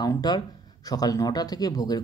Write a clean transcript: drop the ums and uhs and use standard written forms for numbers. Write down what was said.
Counter সকাল 9টা থেকে ভোগের।